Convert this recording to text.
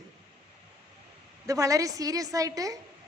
ഇത് വളരെ സീരിയസ് ആയിട്ട്.